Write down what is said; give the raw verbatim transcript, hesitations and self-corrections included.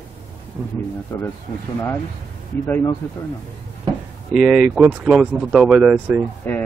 Uhum. E, através dos funcionários, e daí nós retornamos. E aí, quantos quilômetros no total vai dar isso aí? É,